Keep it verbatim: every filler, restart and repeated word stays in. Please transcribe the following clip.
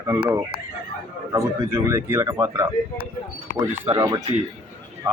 లో ప్రభుత్వ ఉద్యోగులే కీలక పాత్ర పోషిస్తారు కాబట్టి.